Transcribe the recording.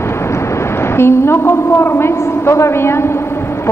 Y no conformes todavía.